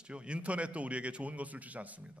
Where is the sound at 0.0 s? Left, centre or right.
Right.